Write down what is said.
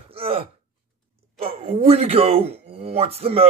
Wendigo, what's the matter?